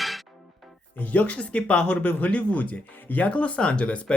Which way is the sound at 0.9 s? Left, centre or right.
Centre.